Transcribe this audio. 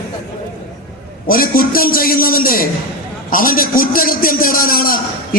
ഒരു കുറ്റം ചെയ്യുന്നവന്റെ അവന്റെ കുറ്റകൃത്യം തേടാനാണ്.